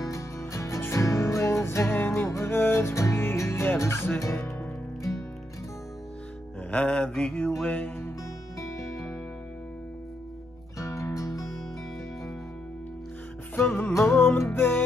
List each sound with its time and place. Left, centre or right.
0.1 s music: left
6.7 s mantra: centre
7.6 s music: left
10.8 s music: left
13.6 s music: left